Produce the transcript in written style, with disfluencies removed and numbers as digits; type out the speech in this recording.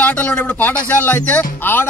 ఆటలు ఇప్పుడు పాఠశాలలో అయితే ఆడ.